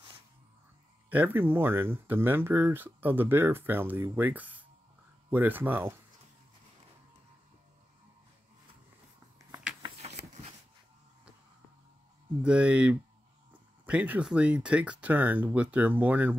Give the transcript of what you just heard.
Every morning, the members of the bear family wakes with a smile. They patiently take turns with their morning.